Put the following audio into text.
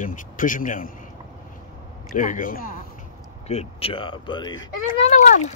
Push him down. There you go. Good job, buddy. There's another one.